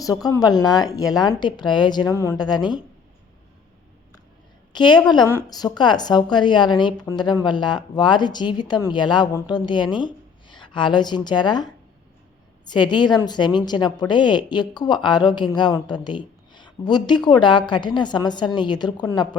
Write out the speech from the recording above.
సుఖం వలన ఎలాంటి ప్రయోజనం ఉండదని, కేవలం సుఖ సౌకర్యాలని పొందడం వల్ల వారి జీవితం ఎలా ఉంటుంది అని ఆలోచించారా? శరీరం శ్రమించినప్పుడే ఎక్కువ ఆరోగ్యంగా ఉంటుంది. బుద్ధి కూడా కఠిన సమస్యల్ని ఎదుర్కొన్నప్పుడు.